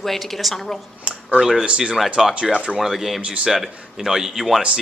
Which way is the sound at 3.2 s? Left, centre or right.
Right.